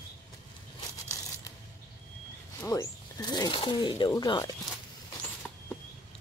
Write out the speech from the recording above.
12 cây đủ rồi.